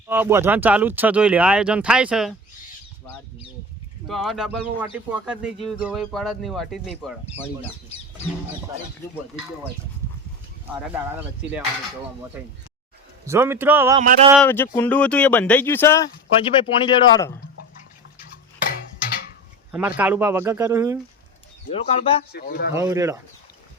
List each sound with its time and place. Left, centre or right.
0.1 s speech: centre
4.0 s speech: centre
10.7 s speech: centre
12.4 s speech: centre
14.0 s speech: right
14.3 s speech: centre
16.4 s speech: centre
19.7 s speech: centre
21.7 s speech: left
22.3 s speech: left
22.7 s speech: centre